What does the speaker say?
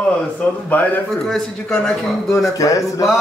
Só no baile, né, Foi com esse de canal que mudou, né, pai? Esquece, né,